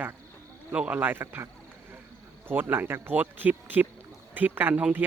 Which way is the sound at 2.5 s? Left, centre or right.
Right.